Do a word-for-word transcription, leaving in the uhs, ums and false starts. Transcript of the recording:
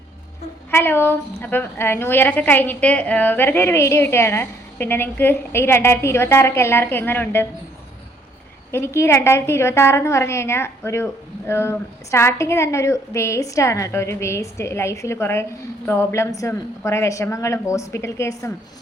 Hello, അപ്പം new ഇയറൊക്കെ കഴിഞ്ഞിട്ട് ആ, വെറുതെ ഒരു വീഡിയോ ഇട്ടതാണ്. പിന്നെ നിങ്ങൾക്ക് ഈ രണ്ടായിരത്തി ഇരുപത്താറൊക്കെ എല്ലാവർക്കും എങ്ങനെയുണ്ട്? എനിക്ക് ഈ രണ്ടായിരത്തി ഇരുപത്താറെന്ന് പറഞ്ഞു കഴിഞ്ഞാൽ ഒരു സ്റ്റാർട്ടിങ് തന്നെ ഒരു വേസ്റ്റാണ് കേട്ടോ, ഒരു വേസ്റ്റ്. ലൈഫിൽ കുറേ പ്രോബ്ലംസും കുറേ വിഷമങ്ങളും ഹോസ്പിറ്റൽ കേസും.